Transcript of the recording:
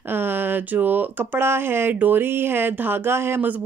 जो कपड़ा है, डोरी है, धागा है, मजबूत।